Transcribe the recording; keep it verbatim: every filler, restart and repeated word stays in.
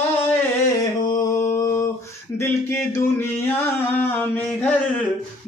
आए हो, दिल की दुनिया में घर।